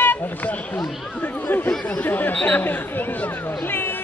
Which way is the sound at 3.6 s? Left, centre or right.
Left.